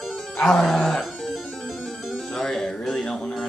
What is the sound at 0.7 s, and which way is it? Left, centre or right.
Speech, centre.